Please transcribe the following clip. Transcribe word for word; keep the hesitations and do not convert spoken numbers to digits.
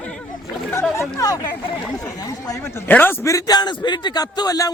എടോ, സ്പിരിറ്റ് ആണ്, സ്പിരിറ്റ്. കത്തുമെല്ലാം.